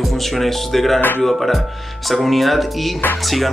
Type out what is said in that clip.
Funciona, eso es de gran ayuda para esta comunidad y sigan.